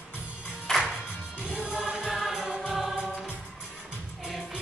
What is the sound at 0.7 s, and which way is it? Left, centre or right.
Music, centre.